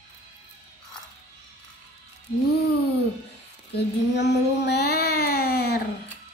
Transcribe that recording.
Kejunya melumer.